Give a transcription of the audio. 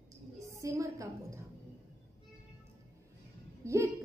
सिमर का पौधा। ये।